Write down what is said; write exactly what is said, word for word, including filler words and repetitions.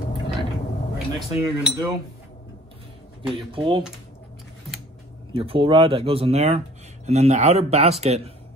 All right. All right, next thing you're gonna do, get your pull, your pull rod that goes in there, and then the outer basket.